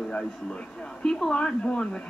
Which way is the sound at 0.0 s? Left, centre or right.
Centre.